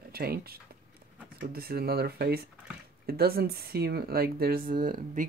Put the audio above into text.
changed. So this is another face. It doesn't seem like there's a big